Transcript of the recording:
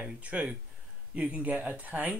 Very true. You can get a tank.